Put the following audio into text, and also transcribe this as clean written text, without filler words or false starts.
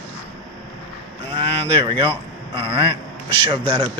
And there we go. All right, shove that up